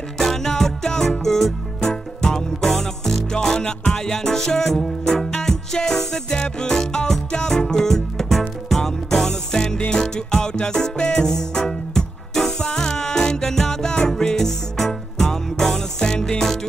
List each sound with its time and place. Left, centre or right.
0.2 s music: centre
3.6 s music: left
4.0 s music: centre